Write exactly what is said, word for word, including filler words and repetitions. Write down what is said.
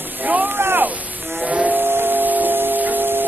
You're out.